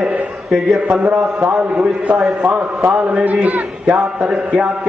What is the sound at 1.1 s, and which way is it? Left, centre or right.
A man's voice, right.